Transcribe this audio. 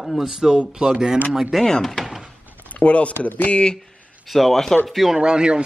One was still plugged in. I'm like, damn, what else could it be? So I start feeling around here on